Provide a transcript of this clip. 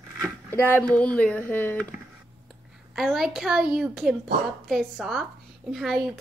And I'm only a head. I like how you can pop this off and how you